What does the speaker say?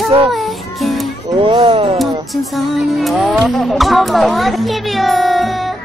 우와. 멋진 선물. TV.